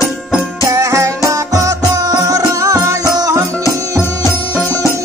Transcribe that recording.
দেয় না গো তোরা।